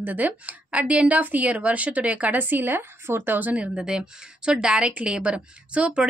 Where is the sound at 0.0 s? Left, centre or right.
Right.